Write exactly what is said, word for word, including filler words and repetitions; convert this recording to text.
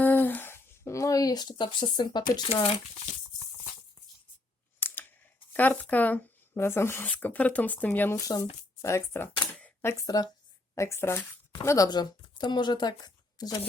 No i jeszcze ta przesympatyczna kartka razem z kopertą, z tym Januszem. Ekstra, ekstra, ekstra. No dobrze, to może tak, żeby